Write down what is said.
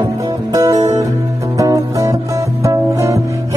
(no speech)